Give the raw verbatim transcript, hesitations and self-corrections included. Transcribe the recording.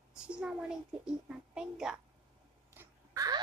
She's not wanting to eat my finger.